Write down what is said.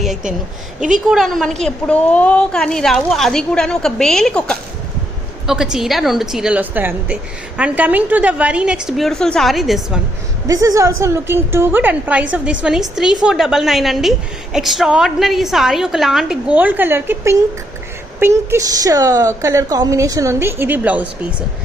అయితేను ఇవి కూడాను మనకి ఎప్పుడో కానీ రావు. అది కూడాను ఒక బేలికి ఒక చీర, రెండు చీరలు వస్తాయి అంతే. And coming to the very next beautiful saree, this one. This is also looking too good and price of this one is 3499 అండి. Extraordinary sorry. ఒకలాంటి గోల్డ్ కలర్కి pinkish colour combination ఉంది. ఇది బ్లౌజ్ పీస్.